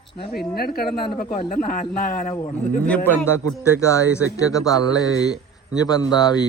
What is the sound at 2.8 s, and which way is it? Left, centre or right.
Speech, centre.